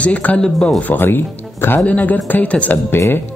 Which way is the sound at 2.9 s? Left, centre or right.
Left.